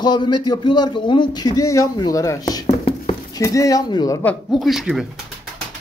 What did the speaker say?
Mukavemet yapıyorlar ki onu kediye yapmıyorlar ha. Kediye yapmıyorlar. Bak bu kuş gibi.